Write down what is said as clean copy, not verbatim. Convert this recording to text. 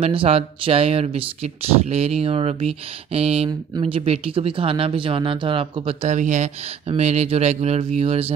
मैंने साथ चाय और बिस्किट ले रही हूँ और अभी मुझे बेटी को भी खाना भिजवाना था और आपको पता भी है, मेरे जो रेगुलर व्यूअर्स।